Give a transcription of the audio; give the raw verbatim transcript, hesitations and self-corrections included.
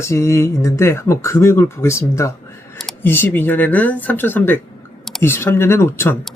있는데 한번 금액을 보겠습니다. 이십이 년에는 삼천삼백, 이십삼 년에는 오천,